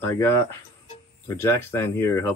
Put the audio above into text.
I got a jack stand here.